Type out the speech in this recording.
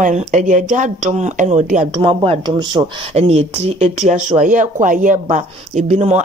Ɛde Agya adom ɛna ɔde adom abɔ adom so ɛna yɛtiri etua so a yɛrekɔ a yɛreba ebinom.